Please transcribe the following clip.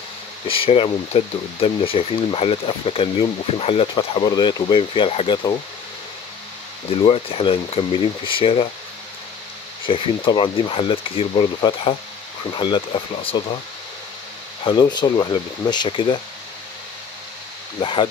الشارع ممتد قدامنا، شايفين المحلات قافلة كان اليوم، وفي محلات فاتحة برضه اهيت وباين فيها الحاجات اهو. دلوقتي إحنا مكملين في الشارع، شايفين طبعا دي محلات كتير برضه فاتحة وفي محلات قافلة قصادها. هنوصل وإحنا بنتمشى كده لحد.